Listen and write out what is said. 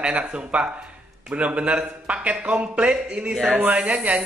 Enak sumpah. Benar-benar paket komplit ini semuanya.